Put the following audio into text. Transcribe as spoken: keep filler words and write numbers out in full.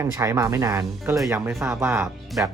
ยังใช้มาไม่นานก็เลยยังไม่ทราบว่าแบบ